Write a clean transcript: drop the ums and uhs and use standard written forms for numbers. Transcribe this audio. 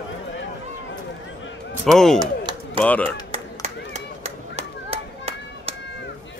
Boom. Butter.